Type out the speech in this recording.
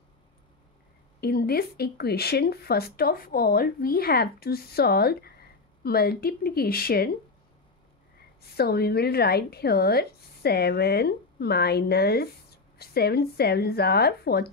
In this equation, first of all, we have to solve multiplication. So we will write here 7 minus 7 sevens are